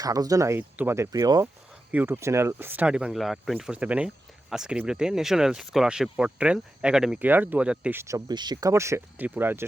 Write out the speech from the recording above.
স্বাগত জানাই তোমাদের প্রিয় YouTube channel study Bangla 24/7-এ। আজকের এই ভিডিওতে National Scholarship Portal academic year 2023-24 শিক্ষাবর্ষে ত্রিপুরার যে।